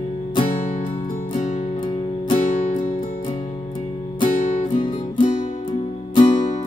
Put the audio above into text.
(no speech)